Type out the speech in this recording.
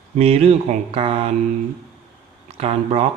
มีเรื่องของการบล็อก